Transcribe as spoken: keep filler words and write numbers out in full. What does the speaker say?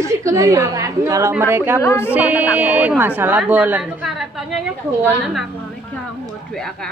Nih, kalau mereka pusing masalah bolen. Karetanya ya gawanan aku nek gak duwe akeh.